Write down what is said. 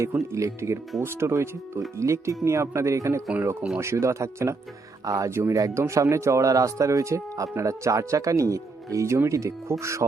দেখুন ইলেকট্রিকের পোস্টও রয়েছে, তো ইলেকট্রিক নিয়ে আপনাদের এখানে কোনো রকম অসুবিধা থাকছে না। আর জমির একদম সামনে চওড়া রাস্তা রয়েছে, আপনারা চার চাকা নিয়ে এই জমিটিতে খুব